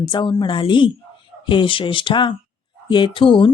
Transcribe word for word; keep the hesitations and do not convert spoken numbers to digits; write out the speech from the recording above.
उंचावून म्हणाली, हे श्रेष्ठा, येथून.